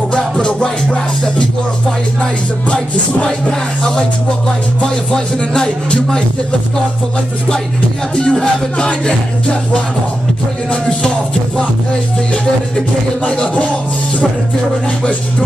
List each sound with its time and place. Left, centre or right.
0.1 s music: left
2.7 s music: centre
5.1 s music: centre
8.2 s music: centre
10.7 s speech: centre
13.2 s speech: left